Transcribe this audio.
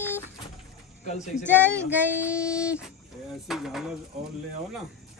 कल सही से जल गई। ऐसी झालर और ले आओ ना।